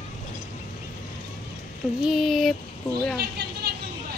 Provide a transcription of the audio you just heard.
ये पूरा।